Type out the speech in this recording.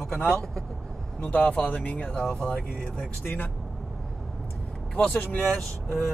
No canal. Não estava a falar da minha, estava a falar aqui da Cristina. Que vocês mulheres.